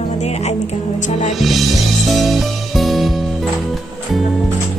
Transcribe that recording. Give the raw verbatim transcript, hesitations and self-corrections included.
আমাদের eye makeup হবে, চলো আই মেকআপ করে আসছি।